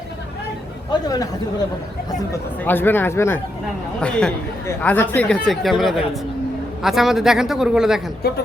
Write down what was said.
আসবে না, আসবে না। আচ্ছা ঠিক আছে, ক্যামেরা দেখাচ্ছি। আচ্ছা আমাদের দেখান তো গরুগুলো দেখান।